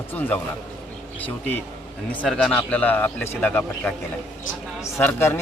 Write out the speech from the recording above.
खचून जाऊ नका. शेवटी निसर्गानं आपल्याला आपल्याशी दगाफटका केला आहे. सरकारने.